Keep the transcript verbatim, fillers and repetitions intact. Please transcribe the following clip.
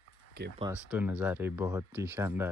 के पास तो नज़ारे बहुत ही शानदार।